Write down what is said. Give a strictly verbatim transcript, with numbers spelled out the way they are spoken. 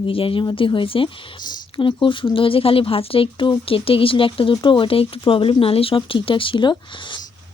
বিরিয়ানির মতোই হয়েছে, মানে খুব সুন্দর হয়েছে। খালি ভাতটা একটু কেটে গেছিলো একটা দুটো, ওইটা একটু প্রবলেম, নাহলে সব ঠিকঠাক ছিল।